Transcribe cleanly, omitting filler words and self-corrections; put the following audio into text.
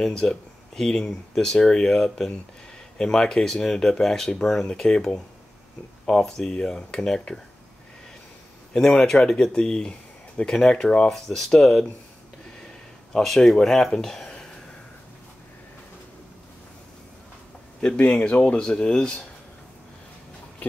Ends up heating this area up, and in my case it ended up actually burning the cable off the connector. And then when I tried to get the connector off the stud, I'll show you what happened. It being as old as it is, you can